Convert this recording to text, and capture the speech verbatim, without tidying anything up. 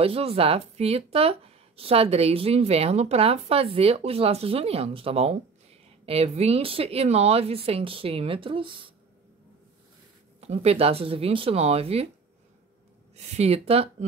Pode usar fita xadrez de inverno para fazer os laços juninos, tá bom? É vinte e nove centímetros, um pedaço de vinte e nove, fita.